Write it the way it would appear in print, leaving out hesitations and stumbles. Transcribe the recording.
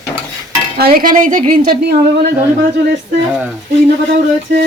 আর এখানে এই যে গ্রিন চাটনি হবে বলে ধনে পাতা চলে এসেছে, পুদিনা পাতাও রয়েছে।